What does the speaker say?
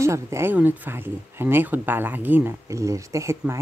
10 دقايق ونطفي عليه. هناخد بقى العجينة اللي ارتاحت معانا.